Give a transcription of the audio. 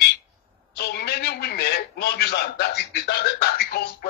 So many women no use am. That is comes.